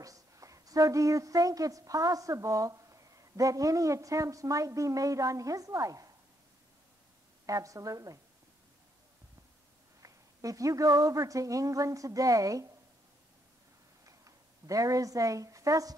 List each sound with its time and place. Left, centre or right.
0.0 s a woman's voice: right
7.4 s a woman's voice: right
10.0 s a woman's voice: right
14.0 s a sound: right